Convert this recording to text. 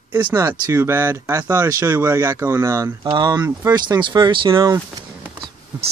It's not too bad. I thought I'd show you what I got going on. First things first, you know,